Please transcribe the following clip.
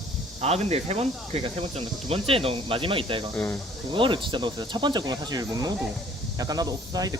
아, 근데 그러니까 세 번째 두 번째 넣 마지막에 있다 이거. 응. 그거를 진짜 넣었어요. 첫 번째 골은 사실 못 넣어도 약간 나도 옵사이드.